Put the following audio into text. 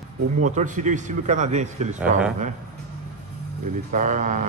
O motor seria o estilo canadense que eles falam, né? Ele tá.